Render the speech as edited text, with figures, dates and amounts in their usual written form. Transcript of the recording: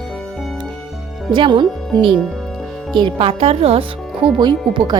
যেমন নিম, এর পাতার রস খুবই উপকারী।